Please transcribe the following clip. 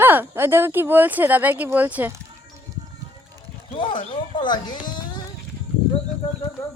ওই দেখো কি বলছে দাদা, কি বলছে। ও পালাইছে।